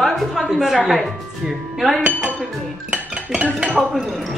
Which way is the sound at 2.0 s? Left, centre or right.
Centre.